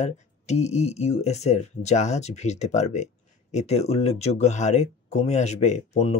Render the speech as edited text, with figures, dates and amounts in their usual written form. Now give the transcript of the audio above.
TEUs-এর জাহাজ ভিড়তে পারবে। এতে উল্লেখযোগ্য হারে কমে আসবে পণ্য।